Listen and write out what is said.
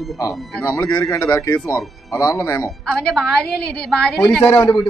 പിന്നെ നമ്മൾ കയറി കഴിഞ്ഞാൽ വേറെ കേസ് മാറും. അതാണല്ലോ നിയമം. അവന്റെ ഭാര്യയിൽ പോലീസുകാർ അവന്റെ വീട്ടിൽ.